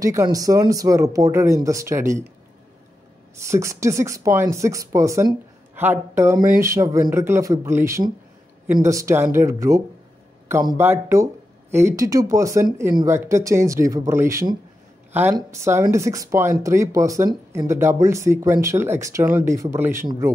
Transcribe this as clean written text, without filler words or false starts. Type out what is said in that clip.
Concerns were reported in the study. 66.6% had termination of ventricular fibrillation in the standard group compared to 82% in vector change defibrillation and 76.3% in the double sequential external defibrillation group.